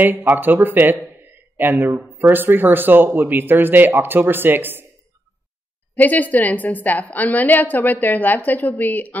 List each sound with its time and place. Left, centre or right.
0.0 s speech: right
5.9 s a woman's voice: left